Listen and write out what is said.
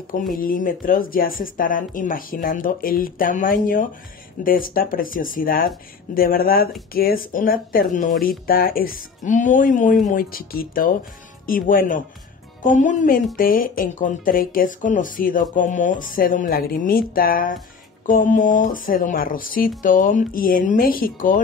Milímetros, ya se estarán imaginando el tamaño de esta preciosidad. De verdad que es una ternurita, es muy muy muy chiquito. Y bueno, comúnmente encontré que es conocido como sedum lagrimita, como sedum arrocito, y en México